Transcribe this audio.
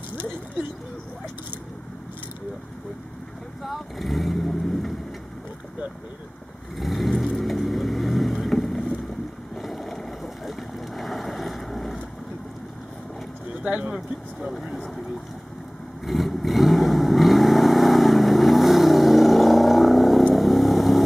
Ja, voll. Der Teil von meinem Gips, glaube ich. Müdes Gerät.